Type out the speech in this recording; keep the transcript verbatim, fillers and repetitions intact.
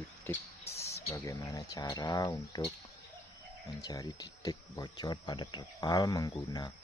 Tips bagaimana cara untuk mencari titik bocor pada terpal menggunakan.